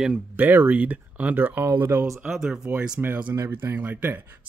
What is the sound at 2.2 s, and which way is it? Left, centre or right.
Speech, centre.